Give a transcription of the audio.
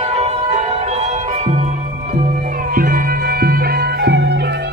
(no speech)